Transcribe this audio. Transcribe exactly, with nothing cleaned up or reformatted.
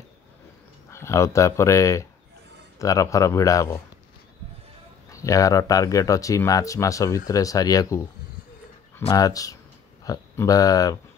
ଆଉ ତାପରେ ତାର ଫାର ଭିଡ଼ା ହେବ। ଏହାର ଟାର୍ଗେଟ୍ ଅଛି ମାର୍ଚ୍ଚ ମାସ ଭିତରେ ସାରିବାକୁ, ମାର୍ଚ୍ଚ ବା।